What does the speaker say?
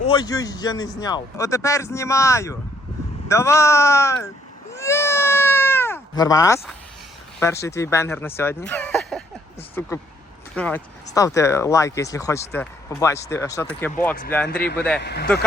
Ой-ой, я не зняв. Отепер знімаю. Давай! Є! Нормас? Перший твій бенгер на сьогодні. Сука, блядь. Ставте лайк, якщо хочете побачити, що таке бокс. Бля, Андрій буде.